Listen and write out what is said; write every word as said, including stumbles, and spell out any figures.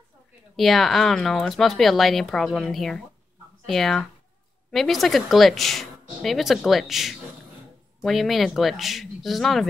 Yeah, I don't know. This must be a lighting problem in here. Yeah. Maybe it's like a glitch. Maybe it's a glitch. What do you mean a glitch? This is not a